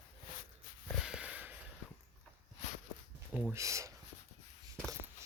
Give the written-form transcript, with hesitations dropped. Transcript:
Ось.